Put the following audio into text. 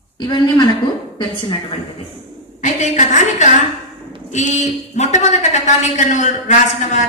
ఇవన్నీ మనకు తెలిసినటువంటిది. అయితే కథానిక, ఈ మొట్టమొదట కథానికను రాసిన వారు.